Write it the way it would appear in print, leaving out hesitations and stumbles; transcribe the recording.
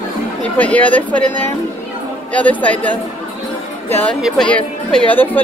You put your other foot in there. The other side, though. Yeah, you put your other foot.